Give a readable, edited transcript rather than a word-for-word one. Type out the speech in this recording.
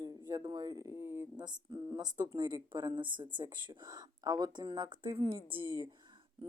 Я думаю, і наступний рік перенесеться, якщо. А от іменно активні дії.